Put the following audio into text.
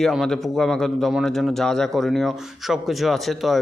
আমাদের পোকামাকড় দমনের জন্য যা যা করণীয় সব কিছু আছে। তো।